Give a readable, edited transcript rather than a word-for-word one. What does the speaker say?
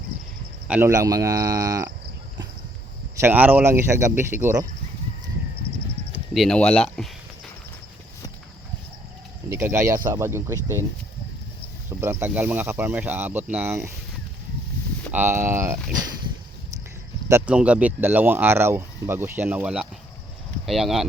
Ano lang, mga isang araw lang, isang gabi siguro. Hindi nawala. Hindi kagaya sa Bagyong Kristine. Sobrang tagal, mga ka-farmers, aabot ng 3 gabi at 2 araw bago siya nawala. Kaya nga.